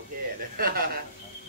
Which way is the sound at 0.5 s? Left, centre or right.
Right.